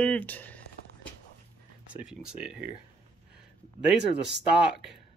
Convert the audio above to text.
See if you can see it here. These are the stock.